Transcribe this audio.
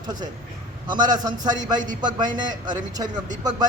થશે. અમારા સંસારીભાઈ દીપકભાઈને, અરે મિચ્છામી, દીપકભાઈ.